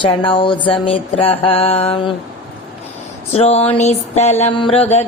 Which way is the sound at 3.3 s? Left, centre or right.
Left.